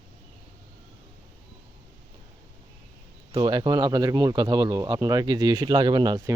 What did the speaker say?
তো এখন আপনাদের মূল কথা বলবো, আপনারা কি জিও শিট লাগাবেন না?